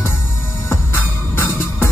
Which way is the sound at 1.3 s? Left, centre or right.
Left.